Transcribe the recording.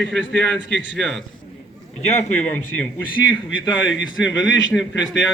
Християнських свят. Дякую вам всім. Усіх вітаю із цим величним християнським.